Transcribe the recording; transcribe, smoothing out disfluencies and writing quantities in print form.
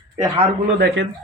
এই হাড়গুলো দেখেন।